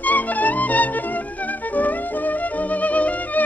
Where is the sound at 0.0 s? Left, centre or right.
Left.